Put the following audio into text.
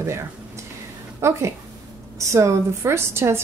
There. Okay, so the first test